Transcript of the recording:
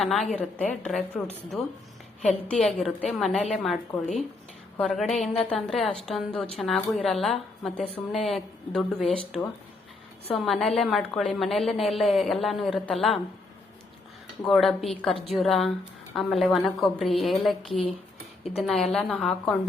ಚೆನ್ನಾಗಿರುತ್ತೆ. ಡ್ರೈ ಫ್ರೂಟ್ಸ್ದು ಹೆಲ್ತಿಯಾಗಿರುತ್ತೆ. ಮನೆಯಲ್ಲೇ ಮಾಡ್ಕೊಳ್ಳಿ. ಹೊರಗಡೆಯಿಂದ ತಂದರೆ ಅಷ್ಟೊಂದು ಚೆನ್ನಾಗೂ ಇರಲ್ಲ ಮತ್ತು ಸುಮ್ಮನೆ ದುಡ್ಡು ವೇಸ್ಟು. ಸೊ ಮನೆಯಲ್ಲೇ ಮಾಡ್ಕೊಳ್ಳಿ. ಮನೆಯಲ್ಲೇ ಎಲ್ಲನೂ ಇರುತ್ತಲ್ಲ, ಗೋಡಂಬಿ, ಖರ್ಜೂರ, ಆಮೇಲೆ ಒಣ ಕೊಬ್ಬರಿ, ಏಲಕ್ಕಿ, ಇದನ್ನು ಎಲ್ಲನೂ ಹಾಕ್ಕೊಂಡು.